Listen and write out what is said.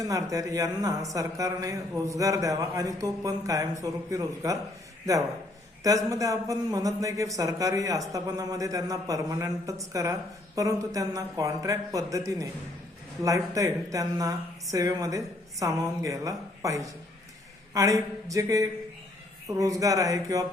प्रशिक्षणार्थी आहेत यांना सरकारने रोजगार द्यावा आणि तो पण कायमस्वरूपी रोजगार द्यावा. त्याचमध्ये आपण म्हणत नाही की सरकारी आस्थापनामध्ये त्यांना परमनंटच करा, परंतु त्यांना कॉन्ट्रॅक्ट पद्धतीने लाईफ टाईम त्यांना सेवेमध्ये सामावून घ्यायला पाहिजे. आणि जे काही रोजगार आहे किंवा